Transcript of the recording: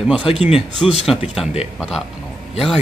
まあ最近ね、涼しくなってきたんで、また野外。